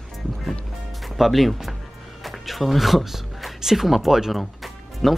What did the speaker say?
Pablinho, deixa eu falar um negócio. Você fuma pod ou não? Não.